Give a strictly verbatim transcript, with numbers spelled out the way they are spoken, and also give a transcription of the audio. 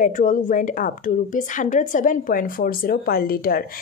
Petrol went up to rupees one hundred seven point four zero per litre.